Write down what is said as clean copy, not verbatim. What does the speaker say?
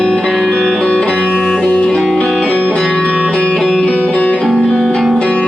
(no speech)